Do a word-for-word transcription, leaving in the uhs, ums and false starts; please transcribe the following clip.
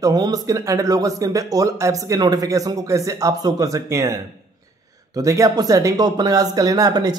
तो home screen and logo screen पे all apps के नोटिफिकेशन को कैसे आप शो कर सकते हैं। तो देखिए आपको सेटिंग को ओपन कर लेना है, नीचे।